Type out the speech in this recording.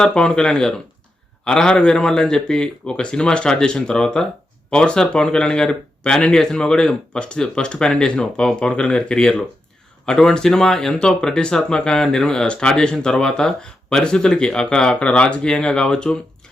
పవన్ కళ్యాణ్ గారు హరిహర వీరమల్లు అని చెప్పి ఒక సినిమా స్టార్ట్ చేసిన తర్వాత పవర్ స్టార్ పవన్ కళ్యాణ్ గారి pan India cinema కూడా first pan India cinema Pawan Kalyan గారి కెరియర్లో. అటువంటి సినిమా ఎంతో ప్రతిష్టాత్మకంగా స్టార్ట్ చేసిన తర్వాత పరిస్థితులకి అక్కడ రాజకీయంగా కావచ్చు,